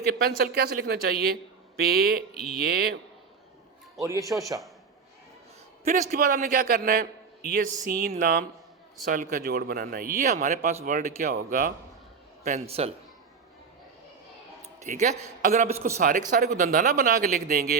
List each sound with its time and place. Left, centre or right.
0.0 s speech: right
4.0 s speech: centre
4.3 s a man's voice: centre
5.8 s a man's voice: right
14.8 s a man's voice: right